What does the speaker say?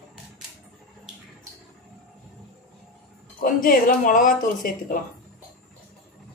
கொஞ்சம் இதில் மிளகாத்தூள் சேர்த்துக்கலாம்.